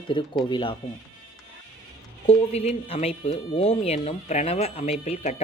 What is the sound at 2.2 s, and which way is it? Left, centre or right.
Speech, left.